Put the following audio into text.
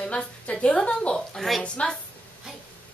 います。じゃあ電話番号お願いします。はい。